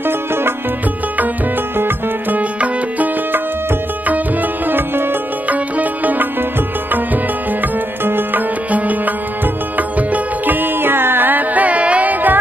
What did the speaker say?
किया पैदा।